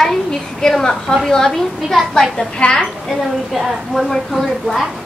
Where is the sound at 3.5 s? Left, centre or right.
Centre.